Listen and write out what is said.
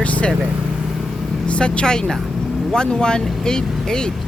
7. Sa China, 1188.